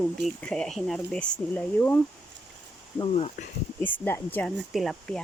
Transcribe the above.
Tubig. Kaya hinarvest nila yung mga isda dyan, tilapia.